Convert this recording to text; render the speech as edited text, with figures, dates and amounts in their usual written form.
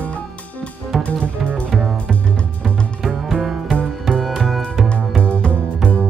(no speech)